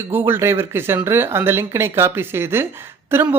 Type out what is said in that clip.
Google டிரைவிற்கு சென்று அந்த லிங்கினை copy செய்து திரும்ப.